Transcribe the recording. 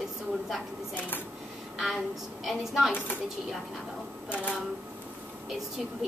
It's all exactly the same, and it's nice that they treat you like an adult, but it's two completely